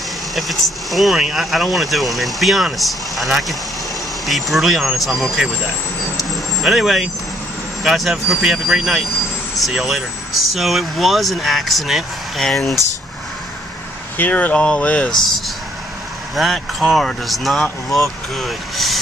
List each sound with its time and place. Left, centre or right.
0.4 s speech: centre
6.6 s speech: centre
14.1 s speech: left
15.0 s speech: centre